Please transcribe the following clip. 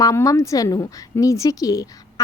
মাম্মাম যেন নিজেকে।